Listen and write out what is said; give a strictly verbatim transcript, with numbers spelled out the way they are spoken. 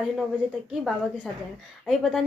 साढ़े नौ बजे तक की बाबा के साथ जाएगा। अभी पता नहीं।